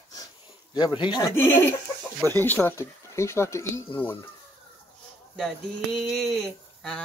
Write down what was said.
Yeah, but he's not. Daddy. But he's not the eating one. Daddy.